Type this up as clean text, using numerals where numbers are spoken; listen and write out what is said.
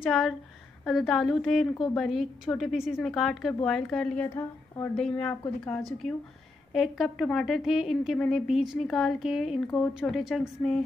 4 अदद आलू थे, इनको बारीक छोटे पीसेस में काट कर बॉयल कर लिया था और दही मैं आपको दिखा चुकी हूँ। 1 कप टमाटर थे, इनके मैंने बीज निकाल के इनको छोटे चंक्स में।